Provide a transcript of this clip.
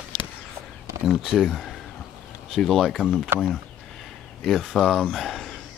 In the two. See the light coming between them. If